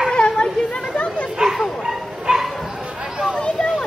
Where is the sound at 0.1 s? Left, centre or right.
Left.